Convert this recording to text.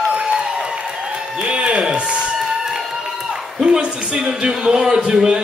Yes. Who wants to see them do more duets?